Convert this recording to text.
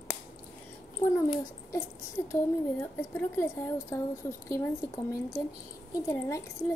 Bueno amigos, este es todo mi video. Espero que les haya gustado. Suscríbanse y comenten y denle like si les